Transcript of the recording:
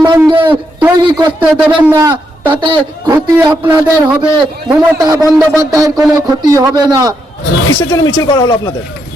পশ্চিমবঙ্গে তৈরি করতে দেবেন না, তাতে ক্ষতি আপনাদের হবে, মমতা বন্দ্যোপাধ্যায়ের কোনো ক্ষতি হবে না। কিসের জন্য মিছিল করা হলো আপনাদের?